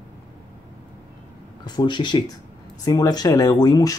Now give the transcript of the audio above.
כפול שישית. שימו לב שאלה אירועים.